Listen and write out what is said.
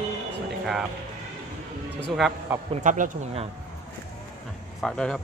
สวัสดีครับ สู้ๆครับ ขอบคุณครับแล้วชมผลงาน ฝากด้วยครับ